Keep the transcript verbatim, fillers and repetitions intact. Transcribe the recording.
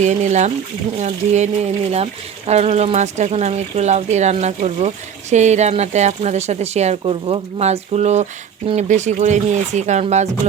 নিলাম, ধুয়ে নিয়ে নিলাম। কারণ হলো মাছটা এখন আমি একটু লাউ দিয়ে রান্না করব, সেই রান্নাটাই আপনাদের সাথে শেয়ার করব। মাছগুলো বেশি করে নিয়েছি কারণ মাছগুলো।